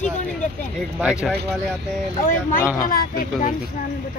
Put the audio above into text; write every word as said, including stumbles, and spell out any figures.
एक माइक अच्छा। माइक वाले आते हैं। और एक माइक हाँ, हाँ, वाला आते हैं। बिल्कुल, बिल्कुल।